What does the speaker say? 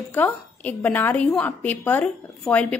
का एक बना रही हूँ। आप paper, foil paper.